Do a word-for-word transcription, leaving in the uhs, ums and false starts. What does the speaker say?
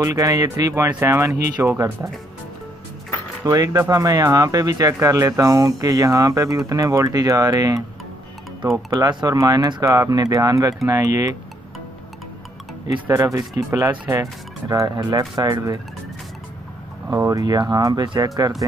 Full करें, ये three point seven ही show करता है। तो एक दफ़ा मैं यहाँ पे भी चेक कर लेता हूँ कि यहाँ पे भी उतने वोल्टेज आ रहे हैं। तो प्लस और माइनस का आपने ध्यान रखना है। ये इस तरफ इसकी प्लस है लेफ़्ट साइड पे, और यहाँ पे चेक करते हैं।